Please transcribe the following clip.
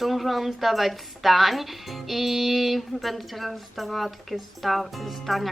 Zdążyłam zdawać zdań i będę teraz zdawała takie zdania.